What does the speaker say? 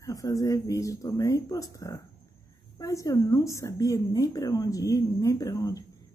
A fazer vídeo também e postar. Mas eu não sabia nem para onde ir, nem para onde.